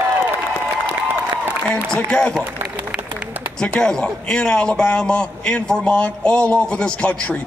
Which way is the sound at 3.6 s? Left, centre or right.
Centre.